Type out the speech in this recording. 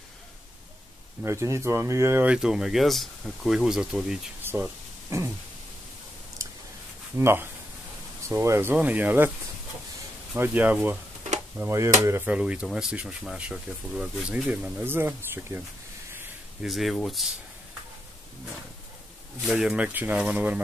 Mert hogyha nyitva a műhely ajtó, meg ez, akkor húzatol így szar. Na, szóval ez van, ilyen lett. Nagyjából, de majd jövőre felújítom ezt is, most mással kell foglalkozni idén, nem ezzel, ez csak ilyen izé volt, legyen megcsinálva normálisan.